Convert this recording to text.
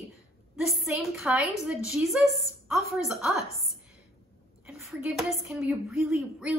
The same kind that Jesus offers us. And forgiveness can be really, really